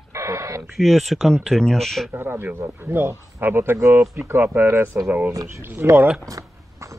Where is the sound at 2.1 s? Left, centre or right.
Right.